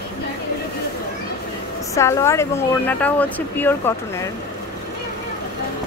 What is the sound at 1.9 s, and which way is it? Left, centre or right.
Speech, centre.